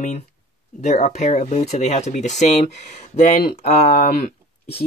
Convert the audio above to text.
They're a pair of boots, so they have to be the same. Then, he